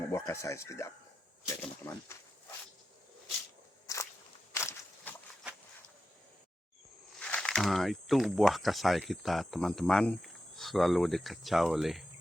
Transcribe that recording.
Buah kasai sekejap. Ya teman-teman. Itu buah kasai kita teman-teman, selalu dikacau oleh.